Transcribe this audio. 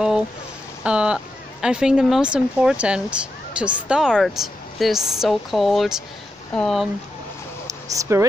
I think the most important to start this so-called spiritual